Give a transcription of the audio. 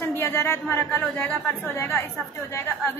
दिया जा रहा है, तुम्हारा कल हो जाएगा, परसों हो जाएगा, इस हफ्ते हो जाएगा, अगले।